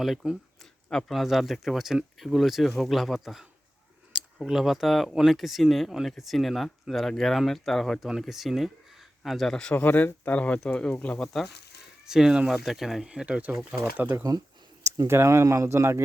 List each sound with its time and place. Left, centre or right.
0.0 s speech: centre
4.4 s speech: centre
9.5 s speech: centre
9.7 s speech: left
11.3 s speech: centre; by 14.2 s right
14.2 s speech: right
14.8 s speech: right